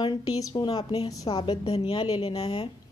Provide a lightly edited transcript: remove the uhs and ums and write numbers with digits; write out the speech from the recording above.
1 teaspoon आपने साबुत धनिया ले लेना है।